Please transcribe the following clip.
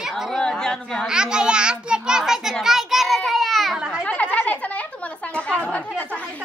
अगं, या असल्या केसाचं काय गरज आहे या? मला झाडायचं नाही तुम्हाला सांगा.